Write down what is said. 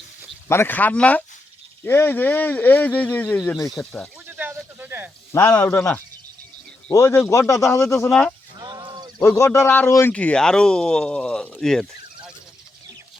মানে খান না, এই যে এই এই যে এই যে এই যে এই যে এই ক্ষেতটা। না না, ওটা না, ওই যে গড্ডা দেখা যাইতেছে না, ওই গড্ডার আরো কি আরো ইয়ে।